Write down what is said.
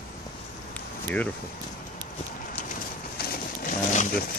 Beautiful. And